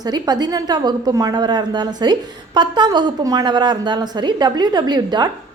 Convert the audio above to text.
சரி, 11ஆம் வகுப்பு மாணவராக இருந்தாலும் சரி, 10ஆம் வகுப்பு மாணவராக இருந்தாலும் சரி, www.